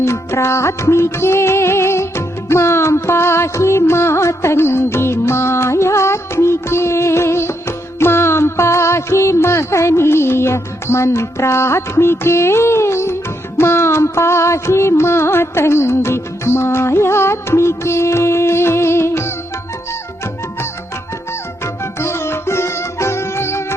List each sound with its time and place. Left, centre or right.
0.0 s music: left
21.6 s music: left